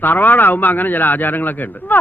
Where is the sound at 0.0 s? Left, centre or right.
Left.